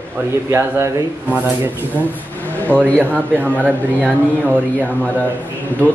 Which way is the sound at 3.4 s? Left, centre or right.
Right.